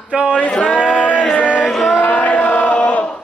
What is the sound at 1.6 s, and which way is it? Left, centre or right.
Music, centre.